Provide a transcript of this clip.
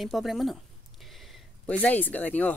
Tem problema não. Pois é isso, galerinha, ó.